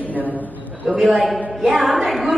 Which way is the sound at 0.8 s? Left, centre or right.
Centre.